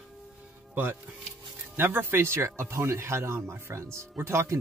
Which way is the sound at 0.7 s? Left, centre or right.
Right.